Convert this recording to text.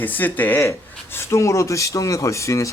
됐을 때 수동으로도 시동을 걸 수 있는.